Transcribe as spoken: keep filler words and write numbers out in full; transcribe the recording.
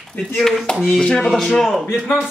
Лети, Русни. Зачем я подошел? Вьетнам.